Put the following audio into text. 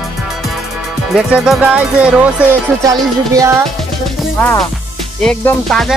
देख सकते हो गाइस, ये रोज है 140 रुपया। हाँ, एकदम ताजा।